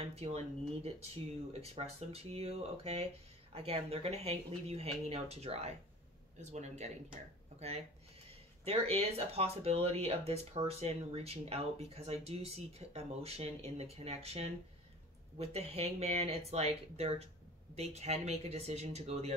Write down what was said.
Feel a need to express them to you, okay? Again, they're going to leave you hanging out to dry is what I'm getting here, okay? There is a possibility of this person reaching out because I do see emotion in the connection. With the Hangman, it's like they can make a decision to go the